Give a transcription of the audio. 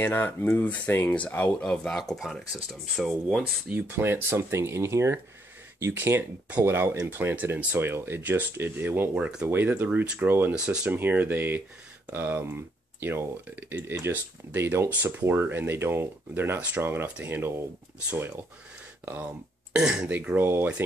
Cannot move things out of the aquaponic system. So once you plant something in here, you can't pull it out and plant it in soil. It just, it won't work. The way that the roots grow in the system here, they, you know, it just, they don't support, and they're not strong enough to handle soil. They grow, I think,